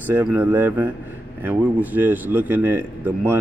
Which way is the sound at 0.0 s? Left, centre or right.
Centre.